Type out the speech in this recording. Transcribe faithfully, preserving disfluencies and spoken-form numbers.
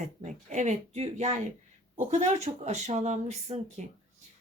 Etmek. Evet, yani o kadar çok aşağılanmışsın ki.